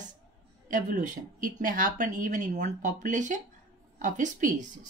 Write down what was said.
Evolution. It may happen even in one population of a species.